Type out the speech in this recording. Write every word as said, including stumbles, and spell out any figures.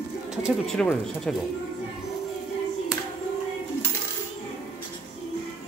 차체도 칠해버려요, 차체도.